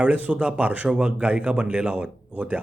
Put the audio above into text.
त्यावेळेससुद्धा पार्श्वगायिका बनलेला होत्या.